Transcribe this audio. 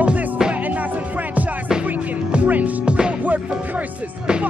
This fraternizing franchise freaking French code word for curses.